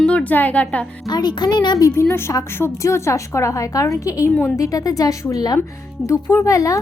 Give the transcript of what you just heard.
সুন্দর জায়গাটা। আর এখানে না বিভিন্ন শাকসবজিও চাষ করা হয়, কারণ কি এই মন্দিরটাতে যা শুনলাম দুপুরবেলা।